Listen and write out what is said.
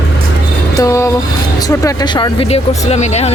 তো ছোট একটা শর্ট ভিডিও করছিলাম, এটা এখন।